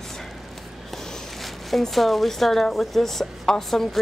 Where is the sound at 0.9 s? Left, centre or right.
Centre.